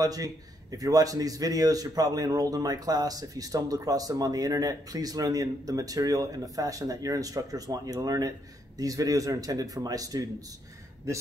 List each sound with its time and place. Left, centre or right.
0.0 s a man's voice: right
11.1 s a man's voice: right